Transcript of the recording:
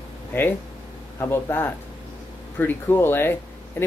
Hey, how about that? Pretty cool, eh?